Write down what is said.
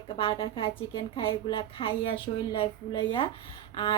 Burger খায়, chicken খায়, এগুলা খাইয়া শরীর ফুলাইয়া আর।